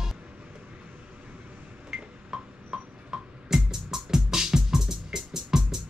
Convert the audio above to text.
(no speech)